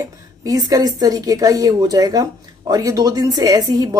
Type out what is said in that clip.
Piece कर इस तरीके का ये हो जाएगा। और ये 2 दिन से ऐसी ही।